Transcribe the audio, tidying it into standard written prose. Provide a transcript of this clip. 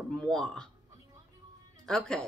Moi. Okay.